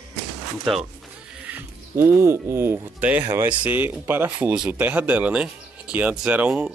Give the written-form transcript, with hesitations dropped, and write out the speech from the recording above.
Então, o terra vai ser o parafuso, o terra dela, né? Que antes era um.